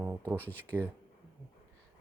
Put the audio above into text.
Трошечки.